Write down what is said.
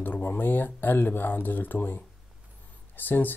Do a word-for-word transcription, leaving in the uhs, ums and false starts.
أربعمية، قل بقى عند تلتمية. Since.